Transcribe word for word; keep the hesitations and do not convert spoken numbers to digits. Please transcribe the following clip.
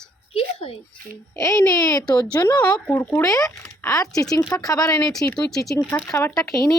কি হয়েছে? এই নে, তোর জন্য কুড়কুড়ে আর চিচিং ফাঁক খাবার এনেছি, তুই চিচিং ফাঁক খাবারটা খেয়ে নে।